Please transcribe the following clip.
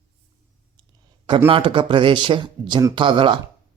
Karnataka Pradesh Janata Dal.